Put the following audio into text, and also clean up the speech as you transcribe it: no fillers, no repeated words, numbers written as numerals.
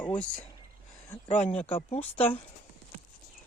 Ось рання капуста.